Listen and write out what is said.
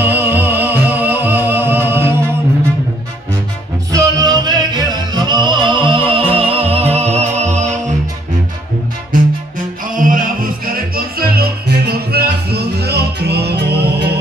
Solo me queda el dolor. Ahora buscaré consuelo en los brazos de otro amor.